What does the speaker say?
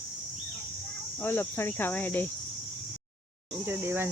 હવે લપસણી ખાવા હેડે. જો દેવાન.